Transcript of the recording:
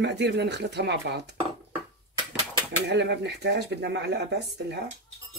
المقادير بدنا نخلطها مع بعض، يعني هلا ما بنحتاج، بدنا معلقة بس لها.